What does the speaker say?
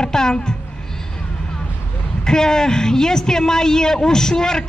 Important că este mai ușor.